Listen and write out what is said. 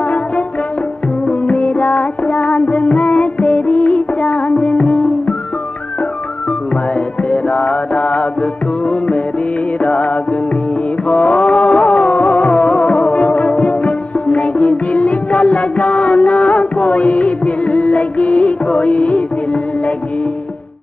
तू मेरा चांद मैं तेरी चांदनी, मैं तेरा राग तू मेरी रागनी हो। नहीं दिल का लगाना कोई दिल लगी, कोई दिल लगी।